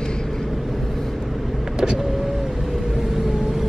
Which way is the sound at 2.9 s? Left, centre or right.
Centre.